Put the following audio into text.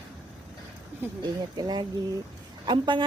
Ingat ka lagi. Ang pangalan